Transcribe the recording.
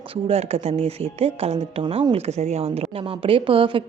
சூடாக இருக்க தண்ணியை சேர்த்து கலந்துக்கிட்டோம்னா உங்களுக்கு சரியாக வந்துடும். நம்ம அப்படியே பர்ஃபெக்ட்.